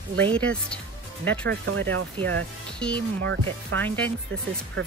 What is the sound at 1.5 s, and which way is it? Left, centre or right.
Speech, right.